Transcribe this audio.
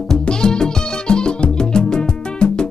(no speech)